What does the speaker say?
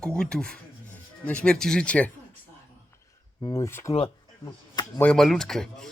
Kogutów. Na śmierć i życie. Mój kurwa, moja malutka.